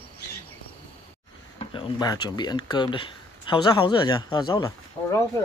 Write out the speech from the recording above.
Ông bà chuẩn bị ăn cơm đây. Hàu rau hàu rồi nhỉ? Hàu rau là? Hàu rau.